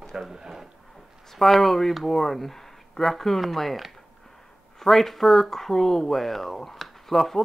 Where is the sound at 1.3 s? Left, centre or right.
Centre.